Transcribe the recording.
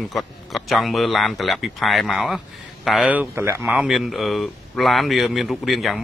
គាត់ចង់មើលឡានតម្លាក់ពីផែមកតើតម្លាក់មកមានឡានវាមានរូបរាងយ៉ាង